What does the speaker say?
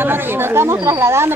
Nos estamos trasladando.